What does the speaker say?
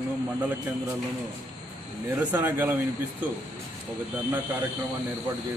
మండల కేంద్రాల్లోనూ నిరసన గలం వినిపిస్తూ ఒక ధర్నా కార్యక్రమాన్ని ఏర్పాటు చేయడం.